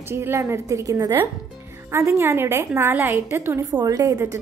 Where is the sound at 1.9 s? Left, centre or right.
Right.